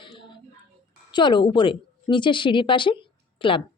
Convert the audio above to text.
চলো উপরে, নিচের সিঁড়ির পাশে ক্লাব।